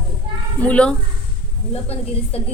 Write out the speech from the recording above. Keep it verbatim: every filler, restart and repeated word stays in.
मुलं? मुलं पण गेली सगळी.